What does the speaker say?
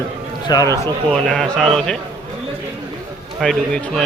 સારો સૂકો અને આ સારો છે ફાયદો મિક્સમાં.